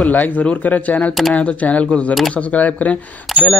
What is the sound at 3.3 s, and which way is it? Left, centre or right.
Speech, centre.